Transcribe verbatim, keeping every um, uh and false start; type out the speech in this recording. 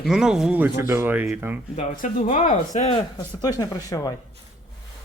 Ну, на вулиці давай її там. Да, оця дуга, оце остаточне прощавай.